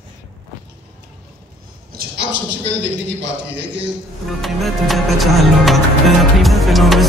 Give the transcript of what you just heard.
अच्छा, अब सबसे पहले देखने की बात यह है कि मैं तुझे पहचान लूंगा, मैं अपनी महफिलों में।